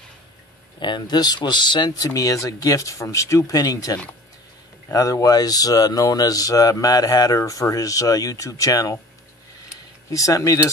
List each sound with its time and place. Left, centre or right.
0.7 s speech: left
1.9 s speech: left
10.1 s speech: left